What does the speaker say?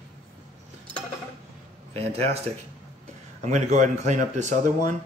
Fantastic. I'm going to go ahead and clean up this other one.